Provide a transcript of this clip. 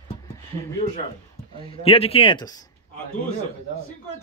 Viu, Jair? E a de 500? A dúzia? 50.